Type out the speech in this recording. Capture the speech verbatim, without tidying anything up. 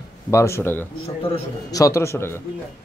বারোশো টাকা। সতেরোশো। সতেরোশো টাকা।